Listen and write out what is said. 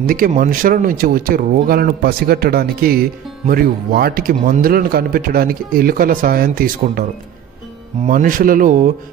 అందుకే మనుషుల నుంచి వచ్చే రోగాలను పసిగట్టడానికి మరియు వాటికి మందులను కనిపెట్టడానికి ఎలుకల సహాయం తీసుకుంటారు. మనుషులలో.